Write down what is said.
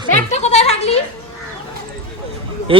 ব্যাগটা কোথায় রাখলি?